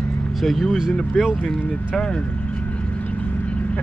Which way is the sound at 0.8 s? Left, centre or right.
Centre.